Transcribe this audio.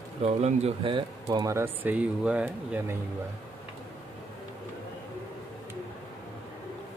Problem जो है वो हमारा सही हुआ है या नहीं हुआ है।